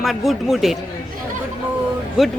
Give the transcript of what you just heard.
আমার গুড মুডের। গুড।